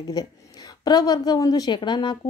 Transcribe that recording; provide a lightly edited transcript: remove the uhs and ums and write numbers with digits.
ಪ್ರವರ್ಗ 1 4%.